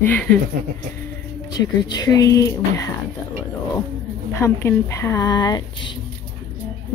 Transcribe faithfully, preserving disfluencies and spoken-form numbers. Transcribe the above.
Trick or treat. We have the little pumpkin patch.